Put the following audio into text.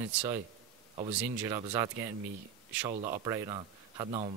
I'd say. I was injured. I was out getting me shoulder operated on. Had no.